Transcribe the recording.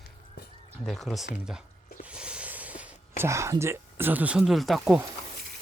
네, 그렇습니다. 자, 이제 저도 손을 닦고.